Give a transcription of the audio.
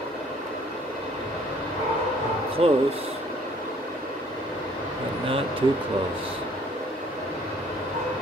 I'm close, but not too close.